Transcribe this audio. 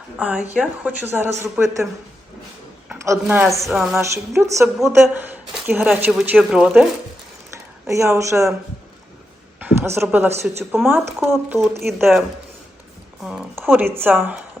А я хочу зараз зробити одне з наших блюд. Це буде такі гарячі бутерброди. Я вже зробила всю цю помадку. Тут іде куриця.